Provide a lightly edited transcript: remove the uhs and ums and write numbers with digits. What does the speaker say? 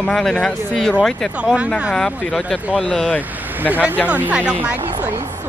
มากเลยนะฮะ 407 ต้นนะครับ 407 ต้นเลยนะครับ ยังมี เป็นถนนสายดอกไม้ที่สวยที่สุด